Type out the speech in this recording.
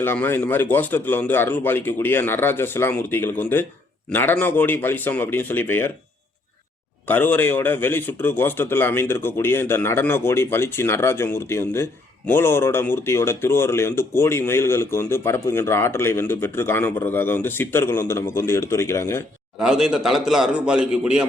இல்லாமல் இந்த மாதிரி கோஷ்டத்தில் வந்து அருள் பாலிக்கக்கூடிய நடராஜ சிலாமூர்த்திகளுக்கு வந்து நடனகோடி பலிசம் அப்படின்னு சொல்லி பெயர். கருவறையோட வெளி சுற்று கோஷ்டத்தில் அமைந்திருக்கக்கூடிய இந்த நடன கோடி பளிச்சி நடராஜ மூர்த்தி வந்து மூலவரோட மூர்த்தியோட திருவருளை வந்து கோடி மைல்களுக்கு வந்து பரப்புகின்ற ஆற்றலை வந்து பெற்று காணப்படுறதாக வந்து சித்தர்கள் வந்து நமக்கு வந்து எடுத்துரைக்கிறாங்க. அதாவது இந்த தலத்தில் அருள் பாலிக்கக்கூடிய